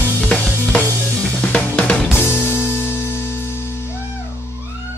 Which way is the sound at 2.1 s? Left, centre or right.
Left.